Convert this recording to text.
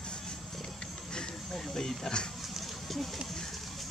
អីតា។